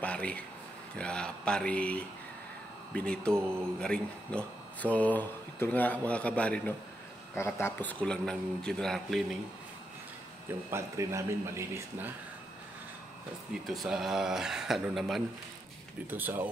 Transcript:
Pari Benito Garing, no? So ito nga mga kabady, no? Kakatapos ko lang ng general cleaning. Yung pantry namin malinis na. Tapos dito sa ano naman, dito sa